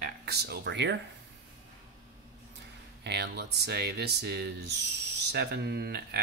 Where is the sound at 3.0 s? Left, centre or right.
Right.